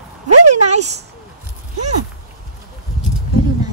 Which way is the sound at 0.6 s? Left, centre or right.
Right.